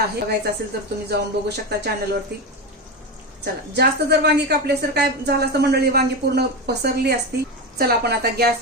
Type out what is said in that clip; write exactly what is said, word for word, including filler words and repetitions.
आहे. बघायचं असेल तर तुम्ही जाऊन बघू शकता चॅनलवरती. चला, जास्त जर वांगी कापले तर काय झालं असतं मंडळी, वांगी पूर्ण पसरली असती. चला, आपण आता गॅस.